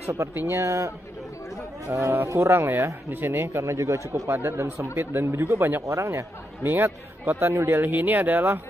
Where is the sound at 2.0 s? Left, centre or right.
Right.